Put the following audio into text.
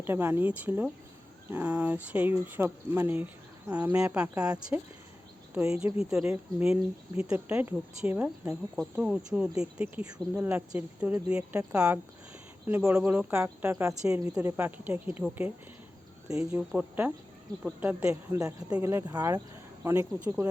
এটা বানিয়েছিল, সেই সব মানে ম্যাপ আঁকা আছে। তো এই যে ভিতরে মেন ভিতরটায় ঢুকছি এবার। দেখো কত উঁচু, দেখতে কি সুন্দর লাগছে। এর ভিতরে দুই একটা কাক, মানে বড় বড় কাক টাক আছে, এর ভিতরে পাখি টাখি ঢোকে। তো এই যে উপরটা দেখাতে গেলে ঘাড় অনেক উঁচু করে।